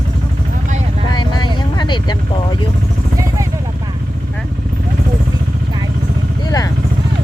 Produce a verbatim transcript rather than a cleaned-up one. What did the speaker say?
ไม่ ไปมายังมาได้จักต่ออยู่ ใหญ่ไม่ตัวละป่า ฮะ ปลูกปีกาย นี่ล่ะ